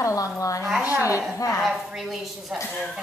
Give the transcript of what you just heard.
A long line. I have 3 leashes up here.